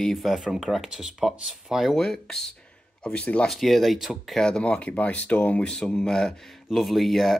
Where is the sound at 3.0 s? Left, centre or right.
Centre.